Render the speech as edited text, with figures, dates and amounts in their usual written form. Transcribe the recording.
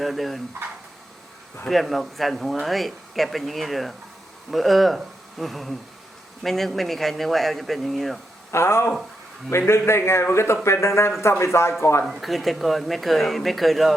เราเดิน เพื่อนบอกสั่นหัวเฮ้ยแกเป็นอย่างนี้เหรอ เออ ไม่นึกไม่มีใครนึกว่าแอลจะเป็นอย่างนี้หรอก เอาไม่นึกได้ไงมันก็ต้องเป็นทั้งนั้นถ้าไม่ตายก่อน คือแต่ก่อนไม่เคยรอ